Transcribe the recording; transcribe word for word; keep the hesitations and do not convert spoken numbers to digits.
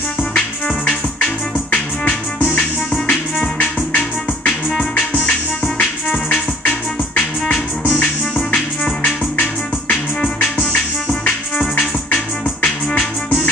(no speech)